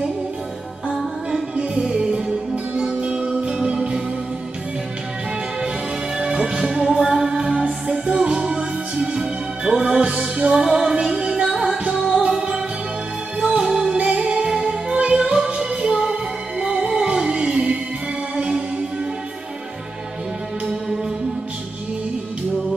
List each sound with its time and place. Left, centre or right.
1.6 s music: right
6.1 s music: centre
7.5 s music: right
11.4 s music: centre
11.9 s music: right
13.7 s music: centre
13.9 s music: right